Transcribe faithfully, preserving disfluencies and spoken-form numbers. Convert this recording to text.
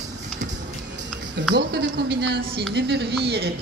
Volgende combinatie nummer vier.